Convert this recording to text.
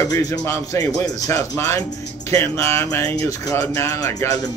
Vision, I'm saying, wait, this house mine. Can't lie, Angus cloud nine. I got them.